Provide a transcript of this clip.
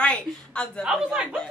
Right. I was like, what?